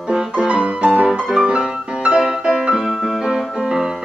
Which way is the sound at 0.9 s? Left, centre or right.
Right.